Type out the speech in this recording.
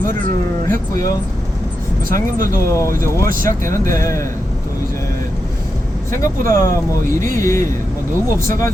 마무리를 했고요. 상님들도 이제 5월 시작되는데 또 이제 생각보다 뭐 일이 뭐 너무 없어가지고.